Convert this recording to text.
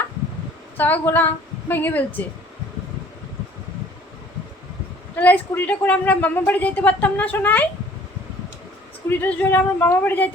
চাকা গোলা ভেঙে ফেলছে। তাহলে স্কুটিটা করে আমরা মামা বাড়ি যেতে পারতাম না সোনাই? স্কুটিটার জন্য আমরা মামা বাড়ি যাইতে।